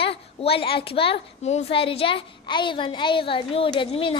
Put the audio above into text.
والأكبر منفرجة. أيضا يوجد منها.